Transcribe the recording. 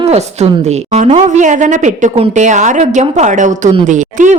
వస్తుంది. మనోవ్యాధన పెట్టుకుంటే ఆరోగ్యం పాడవుతుంది. ప్రతి